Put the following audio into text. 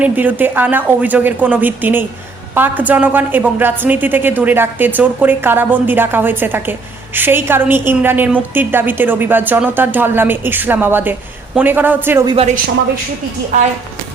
বিরুদ্ধে আনা অভিযোগের কোনো ভিত্তি নেই। পাক জনগণ এবং রাজনীতি থেকে দূরে রাখতে জোর করে কারাবন্দী রাখা হয়েছে তাকে। সেই কারণেই ইমরানের মুক্তির দাবিতে রবিবার জনতার ঢল নামে ইসলামাবাদে। মনে করা হচ্ছে রবিবারের সমাবেশে পিটিআই।